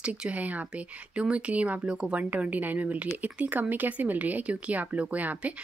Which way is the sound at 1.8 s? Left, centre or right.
Centre.